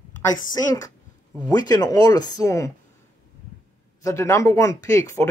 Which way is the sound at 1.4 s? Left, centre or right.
Centre.